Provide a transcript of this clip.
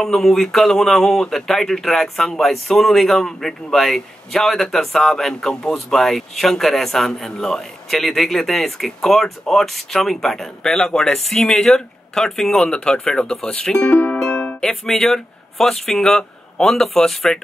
From the movie Kal Ho Na Ho, the title track sung by Sonu Nigam, written by Javed Akhtar Saab and composed by Shankar Ehsaan and Loy. चलिए देख लेते हैं इसके chords और strumming pattern. पहला chord है C major, third finger on the third fret of the first string. F major, first finger on the first fret.